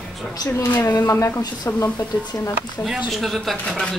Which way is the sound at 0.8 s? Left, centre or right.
Left.